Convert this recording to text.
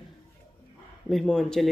मेहमान चले।